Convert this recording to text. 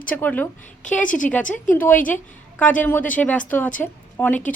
ইচ্ছে করলেও খেয়েছি ঠিক আছে, কিন্তু ওই যে কাজের মধ্যে সে ব্যস্ত আছে, অনেক কিছু।